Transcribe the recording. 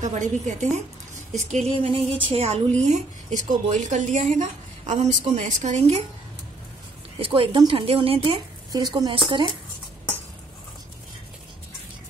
बड़े भी कहते हैं। इसके लिए मैंने ये 6 आलू लिए हैं, इसको बॉईल कर लिया हैगा। अब हम इसको मैश करेंगे। इसको एकदम ठंडे होने दें, फिर इसको मैश करें।